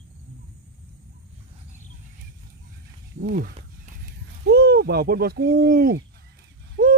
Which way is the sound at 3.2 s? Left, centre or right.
Right.